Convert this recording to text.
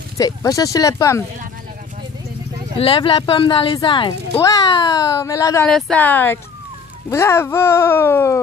Tiens, va chercher la pomme. Lève la pomme dans les airs. Wow! Mets-la dans le sac. Bravo!